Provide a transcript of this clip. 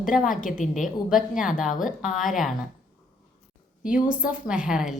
മുദ്രാവാക്യത്തിന്റെ ഉപജ്ഞാതാവ് ആരാണ്? യൂസഫ് മെഹറലി.